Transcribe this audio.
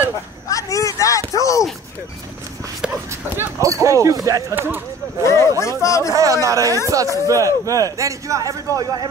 I need that too. Okay, you that touch him? Yeah, where you found this? Hell no, they ain't touching. Bet, bet. Danny, you got every ball. You got every.